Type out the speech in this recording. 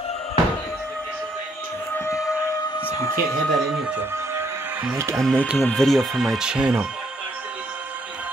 You can't have that in here, Joe. I'm making a video for my channel.